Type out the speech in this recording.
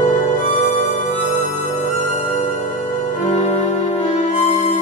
(no speech)